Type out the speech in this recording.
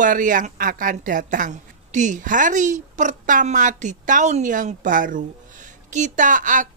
Yang akan datang. Di hari pertama di tahun yang baru, kita